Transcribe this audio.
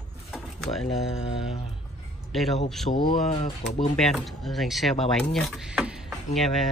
Gọi là đây là hộp số của bơm ben dành xe ba bánh nha. Anh em.